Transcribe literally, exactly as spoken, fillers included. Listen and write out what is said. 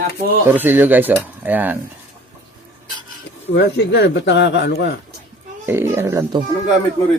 Torsilyo guys, oh. Ayan. Wala signal, ba't nakakaano ka? Eh, ano lang to? Anong gamit mo rito?